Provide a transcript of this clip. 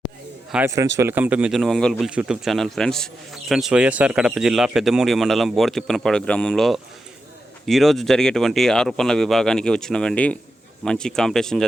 Hi friends, welcome to Mithun Ongole Bulls YouTube channel. Friends, YSR Kadapa జిల్లా పెద్దముడియం మండలం బోడితిప్పనపాడు గ్రామంలో ఈరోజు జరిగేటువంటి ఆరు పనుల విభాగానికి వచ్చినవండి. మంచి కాంపిటీషన్.